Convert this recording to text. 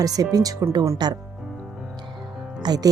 శపించుకుంటూ ఉంటారు. అయితే.